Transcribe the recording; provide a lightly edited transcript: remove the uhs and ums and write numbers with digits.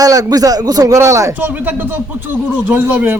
গোসল করা লাই। চর্বি থাকবে তো প্রচুর গরু ঝরে যাবে।